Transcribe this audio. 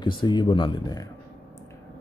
से ये बना लेने हैं।